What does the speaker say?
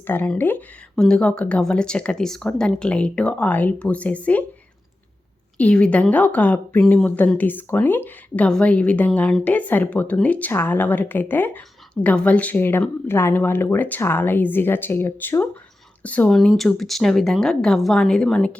స్తారండి. ముందుగా ఒక గవ్వల చెక్క తీసుకొని దానికి లైట్గా ఆయిల్ పూసేసి ఈ విధంగా ఒక పిండి ముద్దను తీసుకొని గవ్వ ఈ విధంగా అంటే సరిపోతుంది. చాలా వరకు అయితే గవ్వలు చేయడం రాని వాళ్ళు కూడా చాలా ఈజీగా చేయొచ్చు. సో నేను చూపించిన విధంగా గవ్వ అనేది మనకి.